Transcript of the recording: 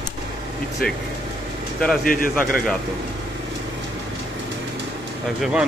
I cyk. I teraz jedzie z agregatu. Także.